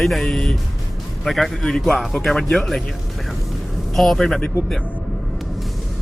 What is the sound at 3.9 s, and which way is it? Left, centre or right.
Speech, centre.